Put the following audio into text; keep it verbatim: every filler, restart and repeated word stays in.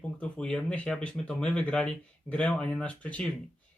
Punktów ujemnych i abyśmy to my wygrali grę, a nie nasz przeciwnik.